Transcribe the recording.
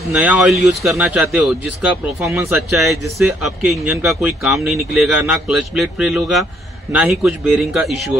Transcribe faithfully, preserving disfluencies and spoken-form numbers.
नया oil use करना चाहते हो जिसका परफॉर्मेंस अच्छा है, जिससे आपके इंजन का कोई काम नहीं निकलेगा, ना clutch plate fail होगा, ना ही कुछ बेरिंग का इश्यू।